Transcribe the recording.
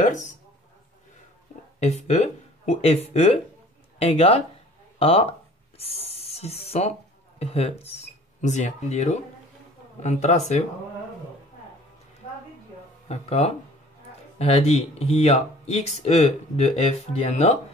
Hertz FE و FE égale à 600 هرتز. مزيان، نديرو نطراسيو هكا، هادي هي XE de F ديالنا.